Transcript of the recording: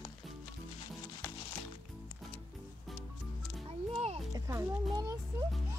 Anne. Efendim? Bunun neresi?